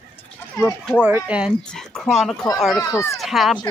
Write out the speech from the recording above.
Report and Chronicle articles.